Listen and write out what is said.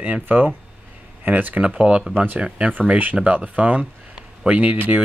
Info, and it's going to pull up a bunch of information about the phone. What you need to do